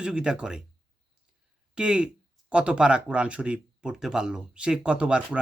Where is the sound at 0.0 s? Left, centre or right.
Centre.